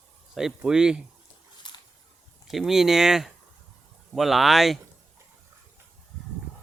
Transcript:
ใส่ปุ๋ยเคมีแหน่ บ่หลาย